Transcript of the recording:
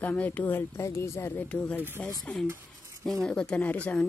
Two helpers, these are the two helpers. And நீங்கள் வந்து கொத்தனார் 7.